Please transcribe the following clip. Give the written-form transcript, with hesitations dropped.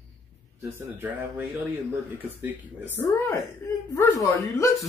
Just in the driveway, you don't even look inconspicuous. Right. First of all, you look.